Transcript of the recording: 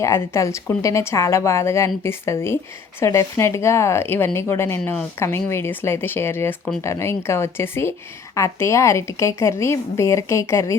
అది తలుచుకుంటేనే చాలా బాధగా అనిపిస్తుంది. సో డెఫినెట్గా ఇవన్నీ కూడా నేను కమింగ్ వీడియోస్లో అయితే షేర్ చేసుకుంటాను. ఇంకా వచ్చేసి అత్తయ్య అరటికాయ కర్రీ, బీరకాయ కర్రీ.